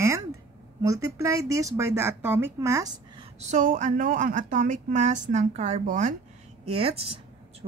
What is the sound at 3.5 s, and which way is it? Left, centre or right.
Speech, right.